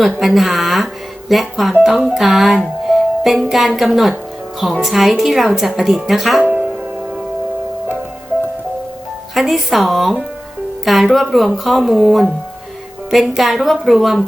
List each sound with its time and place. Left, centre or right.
0.0 s speech: centre
6.4 s music: right
9.3 s speech: centre